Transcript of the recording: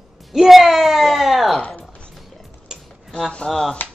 Yeah! Yeah, I lost. Yeah. Haha.